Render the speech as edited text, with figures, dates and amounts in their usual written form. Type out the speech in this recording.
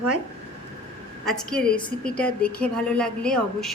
হয়। আজকে রেসিপিটা দেখে ভালো লাগলে অবশ্যই।